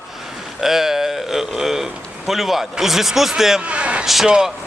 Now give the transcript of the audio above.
полювання. У зв'язку з тим, що